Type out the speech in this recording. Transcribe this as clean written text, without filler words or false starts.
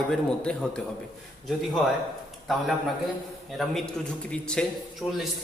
এর মধ্যে হতে হবে। যদি হয় তাহলে আপনাকে এরা মৃত্যু ঝুঁকি দিচ্ছে 40।